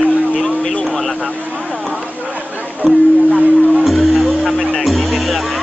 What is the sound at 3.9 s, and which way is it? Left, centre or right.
Music, centre.